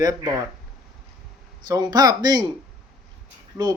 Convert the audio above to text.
แดชบอร์ด ส่งภาพนิ่ง รูป